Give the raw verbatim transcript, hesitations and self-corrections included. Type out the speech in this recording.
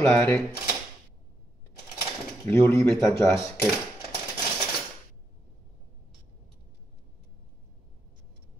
Le olive taggiasche.